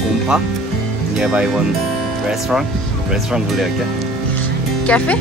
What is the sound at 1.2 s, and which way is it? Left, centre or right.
Speech, centre.